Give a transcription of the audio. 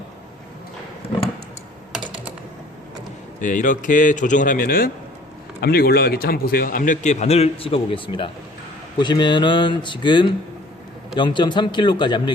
네, 이렇게 조정을 하면은 압력이 올라가겠죠. 한번 보세요. 압력계 바늘 찍어 보겠습니다. 보시면은 지금 0.3kg까지 압력이